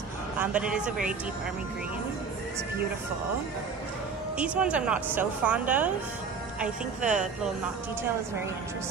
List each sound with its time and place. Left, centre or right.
0.4 s a woman's voice: centre
4.4 s a woman's voice: centre